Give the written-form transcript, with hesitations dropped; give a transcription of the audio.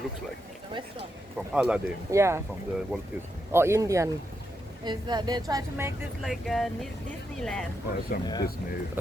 Looks like The restaurant. From Aladdin. From the Walt Disney. Or Indian. Is that they try to make this like a Disneyland. Some Disney.